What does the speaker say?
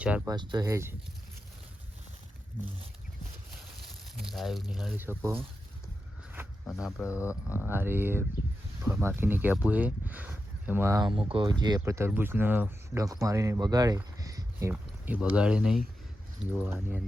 4-5 તો હે જ. લાઈવ નિહાળી શકો. અને આપણે આ રે ફળમાખીની કેપું છે, એમાં અમુક જે આપણે તરબૂચનો ડંખ મારીને બગાડે એ બગાડે નહીં. જો આની અંદર.